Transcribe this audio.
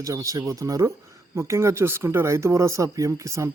జమ చేయబోతున్నారు. ముఖ్యంగా చూసుకుంటే రైతు భరోసా, పిఎం కిసాన్.